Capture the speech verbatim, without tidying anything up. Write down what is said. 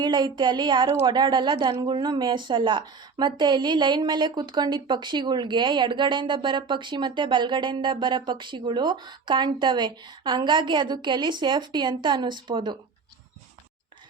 ಐತೆ ಅಲ್ಲಿ ಯಾರು ಓಡಾಡಲ್ಲ, ದನಗಳ್ನು ಮೇಯ್ಸಲ್ಲ. ಮತ್ತೆ ಇಲ್ಲಿ ಲೈನ್ ಮೇಲೆ ಕುತ್ಕೊಂಡಿದ್ ಪಕ್ಷಿಗಳಿಗೆ ಎಡಗಡೆಯಿಂದ ಬರೋ ಪಕ್ಷಿ ಮತ್ತೆ ಬಲಗಡೆಯಿಂದ ಬರೋ ಪಕ್ಷಿಗಳು ಕಾಣ್ತವೆ. ಹಂಗಾಗಿ ಅದಕ್ಕೆ ಅಲ್ಲಿ ಸೇಫ್ಟಿ ಅಂತ ಅನಿಸ್ಬೋದು.